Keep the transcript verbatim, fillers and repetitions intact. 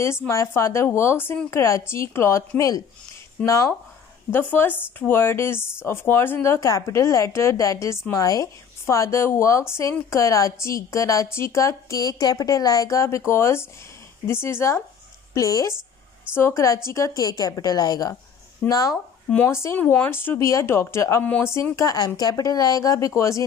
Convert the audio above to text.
My father works in Karachi cloth mill. Now the first word is of course in the capital letter, that is my father works in Karachi. Karachi का K capital आएगा because this is a place, so Karachi का K capital आएगा। Now Mohsin wants to be a doctor. अब मोहसिन का M capital आएगा because ये।